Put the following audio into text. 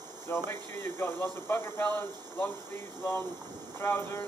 So make sure you've got lots of bug repellents, long sleeves, long trousers.